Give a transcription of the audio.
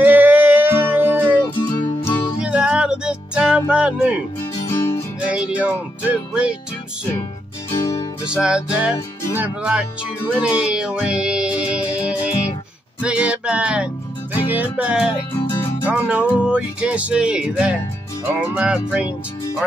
Get out of this town by noon. The 80 on took way too soon. Besides that, never liked you anyway. Take it back, take it back. Oh no, you can't say that. All my friends are